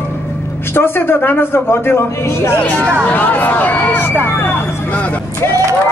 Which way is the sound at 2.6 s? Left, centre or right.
Centre.